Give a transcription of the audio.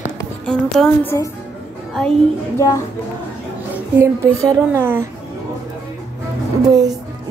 Entonces ahí ya le empezaron a, pues.